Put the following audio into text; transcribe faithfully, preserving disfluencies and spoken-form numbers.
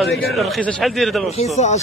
الرخيصة شحال دايرة دابا؟ رخيصة.